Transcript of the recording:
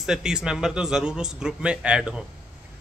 से 30 मेंबर तो ज़रूर उस ग्रुप में ऐड हों।